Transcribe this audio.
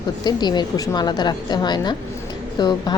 করতে ডিমের কুসুম আলাদা রাখতে হয় না। তো।